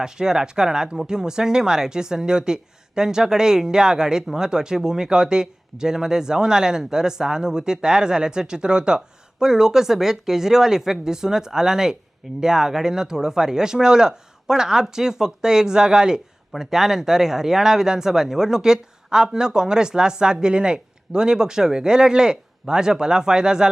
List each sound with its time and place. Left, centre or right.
0.0 s speech: centre